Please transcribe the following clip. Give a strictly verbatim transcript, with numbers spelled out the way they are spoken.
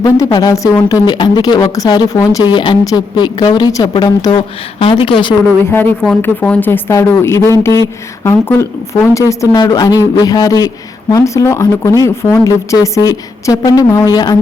ఇబ్బంది పడాల్సి ఉంటుంది, అందుకే ఒక్కసారి ఫోన్ చెయ్యి అని చెప్పి గౌరీ చెప్పడంతో ఆదికేశవులు విహారీ ఫోన్కి ఫోన్ చేస్తాడు. ఇదేంటి అంకుల్ ఫోన్ చేస్తున్నాడు అని విహారీ మనసులో అనుకుని ఫోన్ లిఫ్ట్ చేసి, చెప్పండి మావయ్య.